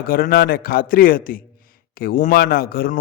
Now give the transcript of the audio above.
ઘરનાને ખાતરી હતી કે ઉમાના ઘરનું.